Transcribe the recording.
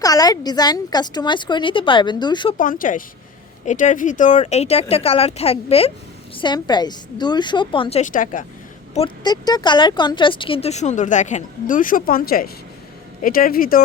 Colour design customise করে নিতে পারবেন। 250। এটার ভিতর এইটা একটা কালার থাকবে, সেম প্রাইস 250 টাকা। প্রত্যেকটা কালার কন্ট্রাস্ট কিন্তু সুন্দর, দেখেন 250। এটার ভিতর।